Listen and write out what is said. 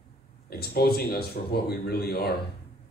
Exposing us for what we really are.